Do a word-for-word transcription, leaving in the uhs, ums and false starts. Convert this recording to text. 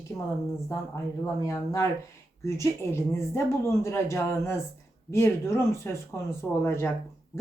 Çekim alanınızdan ayrılamayanlar, gücü elinizde bulunduracağınız bir durum söz konusu olacak.